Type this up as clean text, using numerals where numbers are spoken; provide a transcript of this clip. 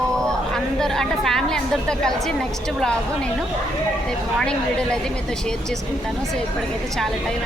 అందరు అంటే ఫ్యామిలీ అందరితో కలిసి నెక్స్ట్ వ్లాగ్ నేను రేపు మార్నింగ్ వీడియోలో అయితే మీతో షేర్ చేసుకుంటాను. సో ఇప్పటికైతే చాలా టైం.